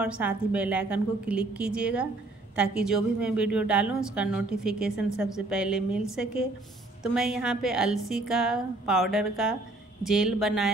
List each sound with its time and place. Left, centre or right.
0.0 s a woman's voice: centre